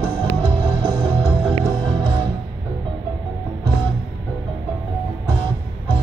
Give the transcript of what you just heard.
(no speech)